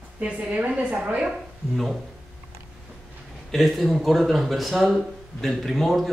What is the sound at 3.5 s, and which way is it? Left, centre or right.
Speech, centre.